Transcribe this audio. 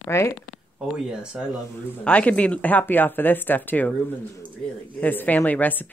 Right? Oh, yes. I love Reubens. I could be happy off of this stuff, too. Reubens are really good. His family recipe.